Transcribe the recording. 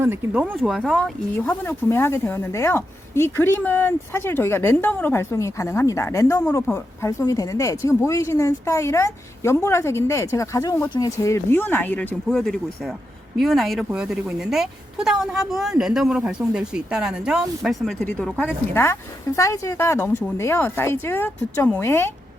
느낌 너무 좋아서 이 화분을 구매하게 되었는데요. 이 그림은 사실 저희가 랜덤으로 발송이 가능합니다. 랜덤으로 발송이 되는데 지금 보이시는 스타일은 연보라색인데 제가 가져온 것 중에 제일 미운 아이를 지금 보여드리고 있어요. 미운 아이를 보여드리고 있는데 토다운 화분 랜덤으로 발송될 수 있다는 점 말씀을 드리도록 하겠습니다. 지금 사이즈가 너무 좋은데요. 사이즈 9.5에